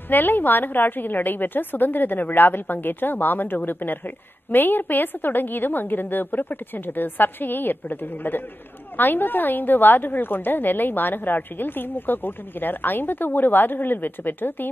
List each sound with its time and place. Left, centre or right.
0.1 s a woman's voice: left